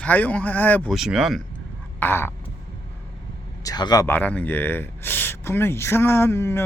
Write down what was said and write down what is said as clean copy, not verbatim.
사용해 보시면 아, 자가 말하는 게 분명 이상한.